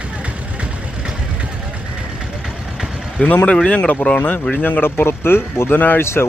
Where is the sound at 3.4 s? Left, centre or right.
Left.